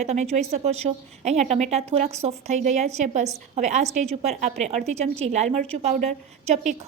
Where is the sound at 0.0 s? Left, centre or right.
Right.